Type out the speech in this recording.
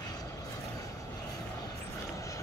(no speech)